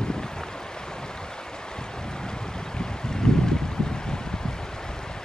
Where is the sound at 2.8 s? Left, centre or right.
Left.